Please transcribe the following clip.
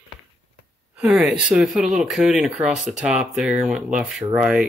All right, so I put a little coating across the top there and went left to right.